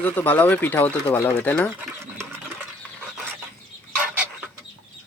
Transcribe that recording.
যত ভালো হবে পিঠাও তত ভালো হবে, তাই না?